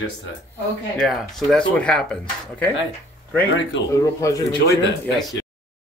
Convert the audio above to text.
Yesterday. Okay. Yeah, so that's what happens. Okay? Hey, Great. Very cool. A real pleasure to meet you. Enjoyed that. Yes. Thank you.